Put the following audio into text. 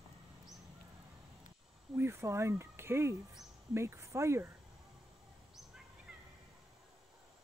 We find cave, make fire.